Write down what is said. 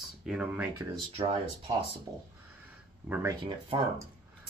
You know, make it as dry as possible. We're making it firm.